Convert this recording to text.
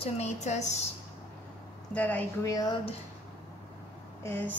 Tomatoes that I grilled is